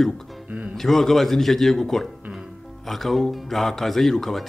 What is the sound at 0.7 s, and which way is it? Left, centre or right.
Speech, centre.